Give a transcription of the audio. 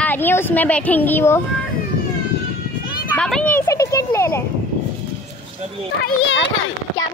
आ रही है, उसमें बैठेंगी वो। बाबा यहीं से टिकट ले लें। क्या?